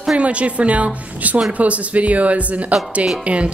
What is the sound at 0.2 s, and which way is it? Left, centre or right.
Speech, right.